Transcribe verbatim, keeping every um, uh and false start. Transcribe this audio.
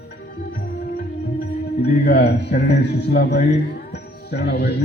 ಇದೀಗ ಶರಣೆ ಸುಶೀಲಾಬಾಯಿ, ಶರಣ ವೈದ್ಯ.